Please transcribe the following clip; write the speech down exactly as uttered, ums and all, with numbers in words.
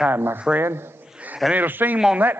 Time, my friend. And it'll seem on that